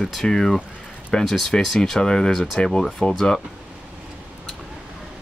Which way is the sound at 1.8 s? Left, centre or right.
Centre.